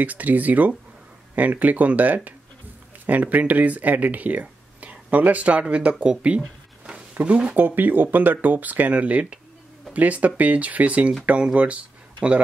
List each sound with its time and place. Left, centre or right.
0.0 s speech: right